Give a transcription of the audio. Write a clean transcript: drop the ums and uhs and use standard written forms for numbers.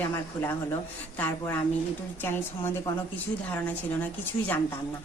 আমার খোলা হলো। তারপর আমি ইউটিউব চ্যানেল সম্বন্ধে কোনো কিছুই ধারণা ছিল না, কিছুই জানতাম না।